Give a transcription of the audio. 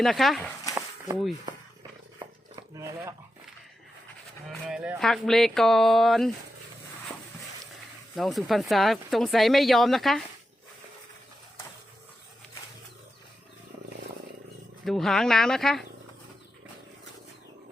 นะคะ อุ้ย เหนื่อยแล้ว เหนื่อยแล้ว พักเบรกก่อน น้องสุพรรษาสงสัยไม่ยอมนะคะ ดูหางนางนะคะ